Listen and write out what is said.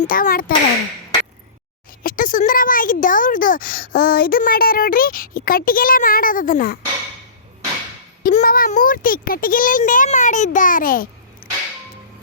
ಅಂತ ಮಾಡ್ತಾರೆ ಅವ್ರು. ಎಷ್ಟು ಸುಂದರವಾಗಿ ದೇವ್ರದ್ದು ಇದು ಮಾಡ್ಯಾರ ನೋಡ್ರಿ. ಈ ಕಟ್ಟಿಗೆಲೆ ಮಾಡೋದು ಅದನ್ನ. ತಿಮ್ಮವ್ವ ಮೂರ್ತಿ ಕಟ್ಟಿಗೆಲಿಂದೇ ಮಾಡಿದ್ದಾರೆ.